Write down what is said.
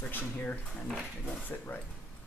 Friction here and it won't fit right.